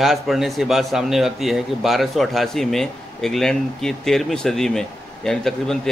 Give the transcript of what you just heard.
इतिहास पढ़ने से बात सामने आती है कि 1288 में इंग्लैंड की 13वीं सदी में, यानी तकरीबन।